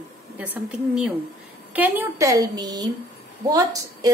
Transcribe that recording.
There's something new. Can you tell me what